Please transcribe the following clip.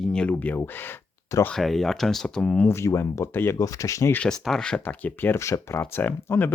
Nie lubię trochę. Ja często to mówiłem, bo te jego wcześniejsze, starsze, takie pierwsze prace, one